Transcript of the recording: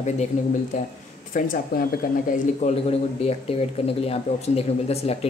पे देखने को मिलता है। फ्रेंड्स आपको यहाँ पे करना क्या है, easily call recording को डीएक्टिवेट करने के लिए यहाँ पे ऑप्शन देखने को मिलता है सिलेक्टेड।